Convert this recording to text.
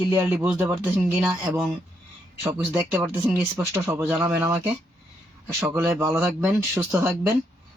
Clearly বুঝতে পারতেছেন কিনা এবং সব কিছু দেখতে পারতেছেন কি স্পষ্ট, সব জানাবেন আমাকে। আর সকলে ভালো থাকবেন, সুস্থ থাকবেন।